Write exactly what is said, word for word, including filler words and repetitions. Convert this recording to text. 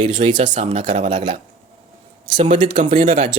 गैरसोयीचा सामना करावा लागला. संबंधित कंपनीनं राज्य.